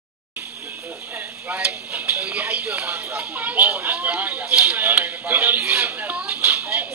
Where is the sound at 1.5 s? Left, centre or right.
Right.